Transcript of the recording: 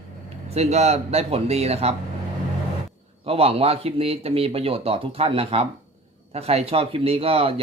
ซึ่งก็ได้ผลดีนะครับ ก็หวังว่าคลิปนี้จะมีประโยชน์ต่อทุกท่านนะครับ ถ้าใครชอบคลิปนี้ก็อย่า